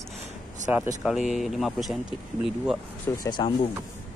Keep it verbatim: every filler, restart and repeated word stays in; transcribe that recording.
seratus kali lima puluh sentimeter, beli dua, terus saya sambung.